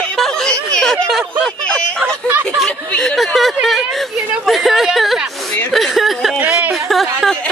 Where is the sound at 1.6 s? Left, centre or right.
Left.